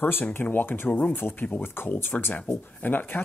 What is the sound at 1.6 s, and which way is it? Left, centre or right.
Speech, left.